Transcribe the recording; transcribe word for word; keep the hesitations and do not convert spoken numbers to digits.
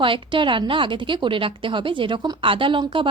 কয়েকটা রান্না আগে থেকে করে রাখতে হবে, যেরকম আদা লঙ্কা।